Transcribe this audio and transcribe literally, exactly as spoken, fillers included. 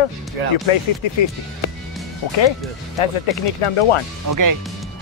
You play fifty fifty. Okay? That's the technique number one. Okay.